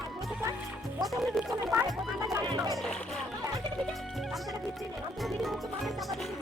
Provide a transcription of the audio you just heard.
বসে।